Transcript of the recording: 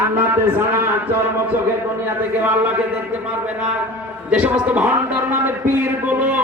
জান্নাতে ছাড়া চর্ম চোখে দুনিয়াতে কেউ আল্লাহকে দেখতে পারবে না। যে সমস্ত ভণ্ডর নামে পীরগুলো।